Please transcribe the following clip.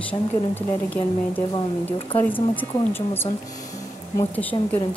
Muhteşem görüntüleri gelmeye devam ediyor. Karizmatik oyuncumuzun muhteşem görüntüleri.